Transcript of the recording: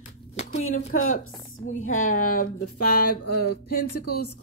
The Queen of Cups. We have the Five of Pentacles.